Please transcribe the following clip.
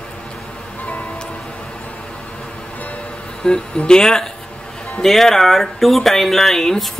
There are two timelines.